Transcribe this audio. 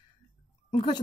Ну, короче,